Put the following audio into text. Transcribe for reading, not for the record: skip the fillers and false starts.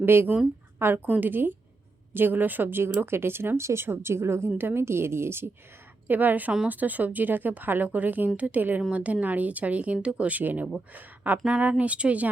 বেগুন আর কুঁদরি যেগুলো সবজিগুলো কেটেছিলাম সেই সবজিগুলো কিন্তু আমি দিয়ে দিয়েছি। এবার সমস্ত সবজিটাকে ভালো করে কিন্তু তেলের মধ্যে নাড়িয়ে চাড়িয়ে কিন্তু কষিয়ে নেব। আপনারা নিশ্চয়ই।